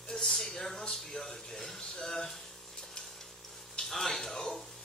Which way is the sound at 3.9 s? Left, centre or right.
Centre.